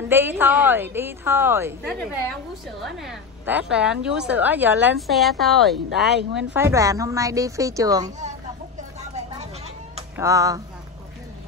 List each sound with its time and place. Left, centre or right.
0.1 s a woman's voice: centre
1.9 s a woman's voice: centre
10.1 s a woman's voice: centre